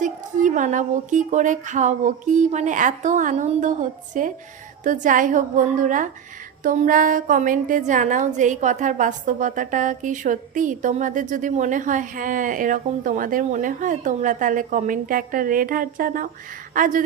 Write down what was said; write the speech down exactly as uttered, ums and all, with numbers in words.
কি বানাবো, কি করে খাওয়াবো, কি মানে এত আনন্দ হচ্ছে। তো যাই হোক বন্ধুরা, তোমরা কমেন্টে জানাও যে এই কথার বাস্তবতাটা কি সত্যি। তোমাদের যদি মনে হয় হ্যাঁ এরকম তোমাদের মনে হয়, তোমরা তাহলে কমেন্টে একটা রেড হার্ট জানাও। আর যদি